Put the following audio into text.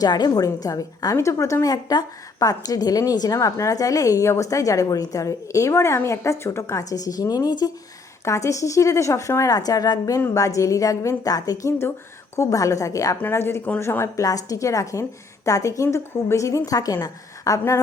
জারে ভরে নিতে হবে। আমি তো প্রথমে একটা পাত্রে ঢেলে নিয়েছিলাম, আপনারা চাইলে এই অবস্থায় জারে ভরে নিতে হবে। এইবারে আমি একটা ছোটো কাঁচের শিশি নিয়ে নিয়েছি। কাঁচের শিশিরেতে সবসময় আচার রাখবেন বা জেলি রাখবেন, তাতে কিন্তু খুব ভালো থাকে। আপনারা যদি কোনো সময় প্লাস্টিকে রাখেন তাতে কিন্তু খুব বেশি দিন থাকে না। আপনার।